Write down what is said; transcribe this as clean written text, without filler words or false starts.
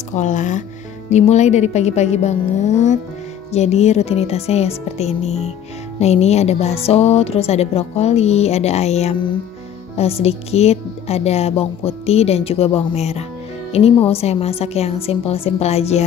Sekolah. Dimulai dari pagi-pagi banget. Jadi rutinitasnya ya seperti ini. Nah, ini ada bakso, terus ada brokoli, ada ayam sedikit, ada bawang putih dan juga bawang merah. Ini mau saya masak yang simple-simple aja.